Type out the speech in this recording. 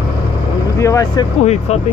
Hoje o dia vai ser corrido, só tem